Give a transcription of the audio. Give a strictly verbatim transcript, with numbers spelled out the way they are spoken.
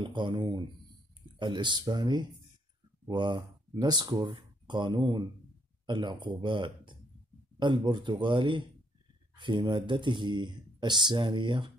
القانون الإسباني، ونذكر قانون العقوبات البرتغالي في مادته الثانية.